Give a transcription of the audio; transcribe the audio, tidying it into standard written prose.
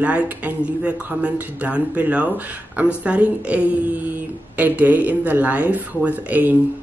Like and leave a comment down below. I'm starting a day in the life with a